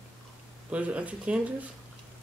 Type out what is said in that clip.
Where's Auntie Candace?